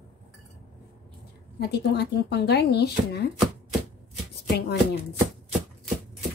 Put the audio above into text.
At itong ating pang-garnish na spring onions.